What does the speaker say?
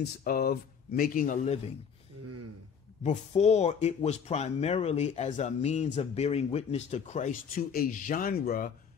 Of making a living. Before, it was primarily as a means of bearing witness to Christ to a genre.